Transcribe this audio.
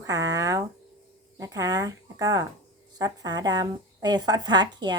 ขาว นะคะ แล้วก็ซอสฝาดำเอ้ยซอสฝาเขียว